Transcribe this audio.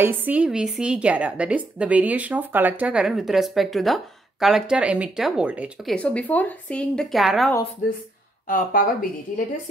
ICVCE CARA, that is the variation of collector current with respect to the collector emitter voltage. Okay, so before seeing the CARA of this power BJT, let us